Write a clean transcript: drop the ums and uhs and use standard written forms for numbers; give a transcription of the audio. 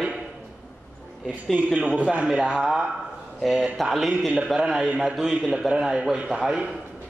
Iftiinkii lagu fahmi lahaa tacliintii la baranayay, maadooyinkii la baranayay way tahay.